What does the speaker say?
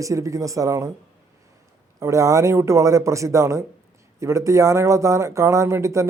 പരിശീലിപ്പിക്കുന്ന സ്ഥലമാണ്. അവിടെ ആനയൂട്ട് വളരെ പ്രസിദ്ധമാണ്. ഇവിടുത്തെ ഈ ആനകളെ കാണാൻ വേണ്ടി തന്നെ.